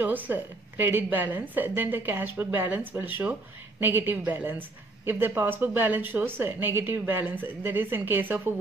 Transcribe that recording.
Shows credit balance, then the cashbook balance will show negative balance. If the passbook balance shows negative balance, that is in case of